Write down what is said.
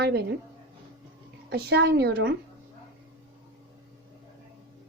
Benim. Aşağı iniyorum.